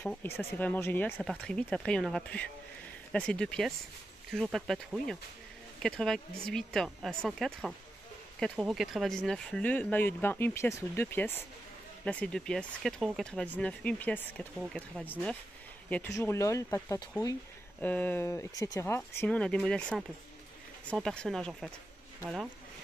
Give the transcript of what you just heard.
Et ça, c'est vraiment génial, ça part très vite, après il n'y en aura plus. Là, c'est deux pièces, toujours pas de patrouille. 98 à 104, 4,99 € le maillot de bain, une pièce ou deux pièces. Là, c'est deux pièces, 4,99 €, une pièce, 4,99 €. Il y a toujours LOL, pas de patrouille, etc. Sinon, on a des modèles simples, sans personnage en fait. Voilà.